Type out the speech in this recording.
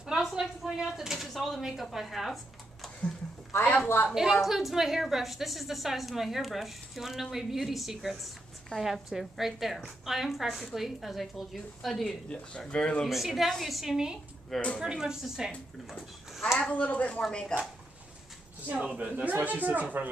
I'd also like to point out that this is all the makeup I have. I have a lot more. It includes my hairbrush. This is the size of my hairbrush. If you want to know my beauty secrets. I have two. Right there. I am practically, as I told you, a dude. Yes. Very low maintenance. You see them? You see me? We're Very low maintenance. pretty much the same. Pretty much. I have a little bit more makeup. Just a little bit. That's why she sits in front of